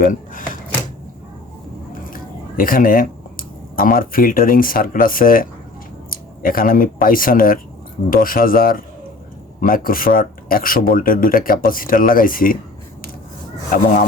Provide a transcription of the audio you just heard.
এখানে আমার filtering circuit আছে। এখানে আমি পাইসনের 10,000 মাইক্রোফারাড 100 ভোল্টের দুইটা ক্যাপাসিটার লাগাইছি এবং।